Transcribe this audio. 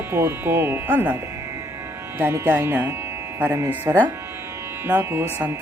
కోరుకో అన్నాడు. దానికి ఆయన, పరమేశ్వర, నాకు